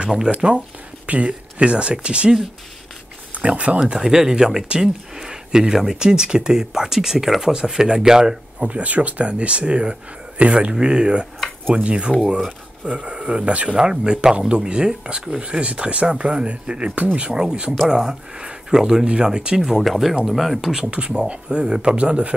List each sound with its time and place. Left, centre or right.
0.0 s speech: centre
3.3 s speech: right
3.8 s speech: centre
8.6 s speech: right; by 19.6 s centre
19.6 s speech: centre
20.9 s speech: right